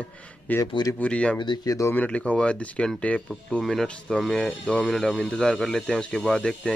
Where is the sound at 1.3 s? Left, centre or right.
Left.